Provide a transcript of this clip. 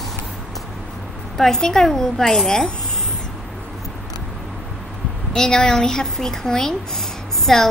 But I think I will buy this. And now I only have 3 coins, so.